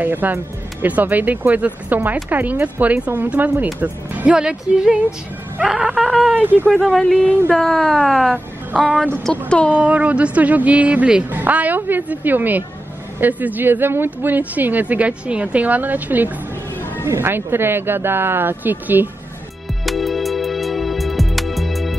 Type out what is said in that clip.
Sabe? Eles só vendem coisas que são mais carinhas, porém são muito mais bonitas. E olha aqui, gente! Ai, que coisa mais linda! Ai, do Totoro, do Estúdio Ghibli. Ah, eu vi esse filme esses dias. É muito bonitinho esse gatinho. Tem lá no Netflix. A entrega da Kiki.